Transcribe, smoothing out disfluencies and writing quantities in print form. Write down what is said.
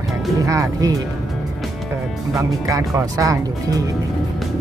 แห่งที่ 5 ที่ กำลังมีการก่อสร้างอยู่ที่